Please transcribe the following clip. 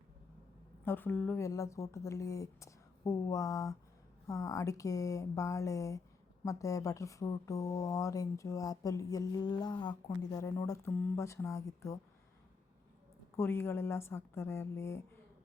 ಅವ್ರು ಫುಲ್ಲು ಎಲ್ಲ ತೋಟದಲ್ಲಿ ಹೂವು, ಅಡಿಕೆ, ಬಾಳೆ ಮತ್ತು butter fruit, orange, apple ಎಲ್ಲ ಹಾಕ್ಕೊಂಡಿದ್ದಾರೆ. ನೋಡೋಕೆ ತುಂಬ ಚೆನ್ನಾಗಿತ್ತು. ಕುರಿಗಳೆಲ್ಲ ಸಾಕ್ತಾರೆ ಅಲ್ಲಿ.